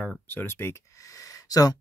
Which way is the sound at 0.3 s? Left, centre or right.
Left.